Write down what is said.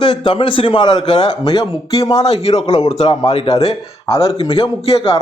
தமிழ் சினிமாவில் இருக்கிற மிக முக்கியமான ஹீரோக்களை ஒருத்தராக மாறிட்டார். அதற்கு மிக முக்கிய காரணம்.